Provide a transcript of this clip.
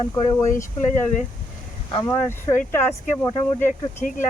করে ওই স্কুলে যাবে। আমার শরীরটা আজকে মোটামুটি একটু ঠিক।